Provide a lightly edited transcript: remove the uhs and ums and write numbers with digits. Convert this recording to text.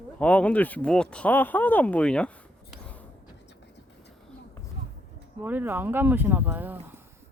아, 근데 뭐 다 하나도 안 보이냐? 머리를 안 감으시나 봐요.